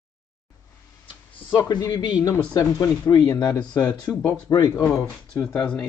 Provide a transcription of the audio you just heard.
Soccer DBB number 723, and that is a two-box break of 2008.